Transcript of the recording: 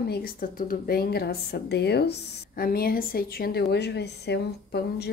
Amigos, tá tudo bem, graças a Deus. A minha receitinha de hoje vai ser um pão de